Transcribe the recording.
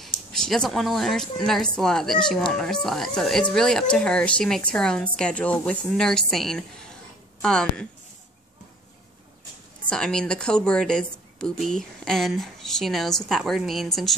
If she doesn't want to nurse a lot, then she won't nurse a lot. So it's really up to her. She makes her own schedule with nursing. So, I mean, the code word is boobie, and she knows what that word means, and